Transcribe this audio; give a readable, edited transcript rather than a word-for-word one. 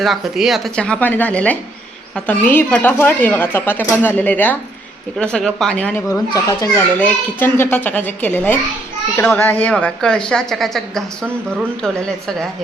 दाखवते. आता चहा पाणी झालेलं आहे. आता मी फटाफट, हे बघा, चपात्या पण झालेल्या आहेत त्या. इकडं सगळं पाणी वाणी भरून चकाचक झालेलं आहे. किचन कट्टा चकाचक केलेला आहे. इकडं बघा, हे बघा, कळशा चकाचक घासून भरून ठेवलेल्या आहेत सगळ्या. हे.